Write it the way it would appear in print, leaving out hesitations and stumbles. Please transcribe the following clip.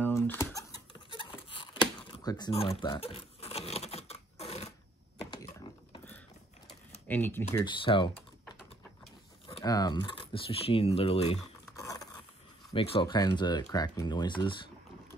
Clicks in like that. Yeah. And you can hear just how this machine literally makes all kinds of cracking noises.